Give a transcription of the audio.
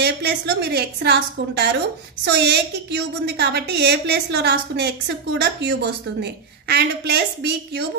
ఏ ప్లేస్లో మీరు ఎక్స్ రాసుకుంటారు. సో ఏకి క్యూబ్ ఉంది కాబట్టి ఏ ప్లేస్లో రాసుకునే ఎక్స్ కూడా క్యూబ్ వస్తుంది. And plus B cube.